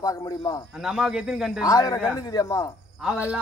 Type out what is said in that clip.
பார்க்க முடியுமா? அந்த அம்மாவுக்கு எத்தனை கண்ணு? 1000 கண்ணுக்குது அம்மா. அவெல்லாம்.